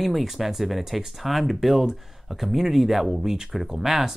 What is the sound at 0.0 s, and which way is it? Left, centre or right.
A man's voice, centre.